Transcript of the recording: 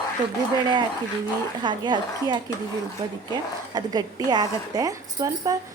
ತೊಗರಿಬೇಳೆ ಹಾಕಿದ್ದೀವಿ, ಹಾಗೆ ಅಕ್ಕಿ ಹಾಕಿದ್ದೀವಿ ರುಬ್ಬೋದಕ್ಕೆ. ಅದು ಗಟ್ಟಿ ಆಗುತ್ತೆ ಸ್ವಲ್ಪ.